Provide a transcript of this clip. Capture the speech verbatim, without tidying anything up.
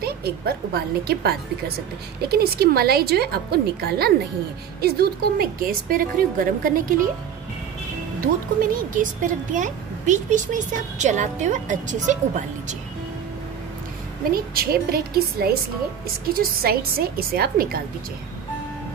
हैं, एक बार उबालने के बाद भी कर सकते हैं, लेकिन इसकी मलाई जो है आपको निकालना नहीं है। इस दूध को मैं गैस पे रख रही हूँ गर्म करने के लिए। दूध को मैंने गैस पे रख दिया है। बीच बीच में इसे आप चलाते हुए अच्छे से उबाल लीजिए। मैंने छह ब्रेड की स्लाइस लिए, इसकी जो साइड्स है इसे आप निकाल दीजिए।